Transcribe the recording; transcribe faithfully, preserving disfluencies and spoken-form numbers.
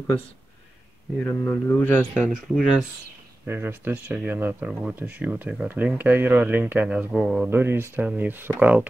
Yra nulūžęs, ten išlūžęs. Priežastis čia viena turbūt iš jų tai, kad linkę yra, linkę, nes buvo durys ten sukaltos.